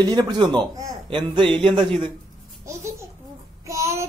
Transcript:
എലിനെ പിടിച്ച് തിന്നോ? എന്ത് എലി എന്താ ചെയ്ത്?